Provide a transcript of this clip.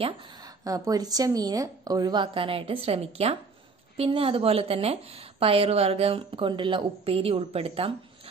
പൊരിച്ച മീൻ ഒഴിവാക്കാനായിട്ട് ശ്രമിക്കുക. പിന്നെ അതുപോലെ തന്നെ പയറുവർഗ്ഗം കൊണ്ടുള്ള ഉപ്പേരി ഉൾപ്പെടുത്താം.